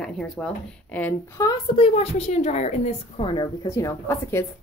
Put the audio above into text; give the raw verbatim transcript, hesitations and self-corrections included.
That in here as well. And possibly a washing machine and dryer in this corner because, you know, lots of kids.